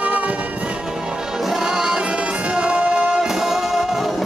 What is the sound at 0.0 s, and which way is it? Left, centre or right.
Music, right.